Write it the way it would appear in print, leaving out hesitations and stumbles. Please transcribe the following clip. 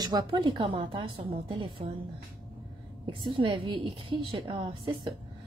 Je vois pas les commentaires sur mon téléphone. Fait que si vous m'avez écrit, ah, c'est ça.